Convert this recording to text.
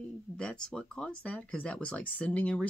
That's what caused that, because that was like sending and